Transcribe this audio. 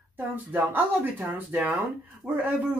Thumbs down. I love you, thumbs down. Wherever.